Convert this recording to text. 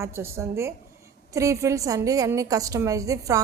వస్తుంది. 3 ఫ్రిల్స్ అండి, అన్ని కస్టమైజ్డ్. ఫ్రాక్.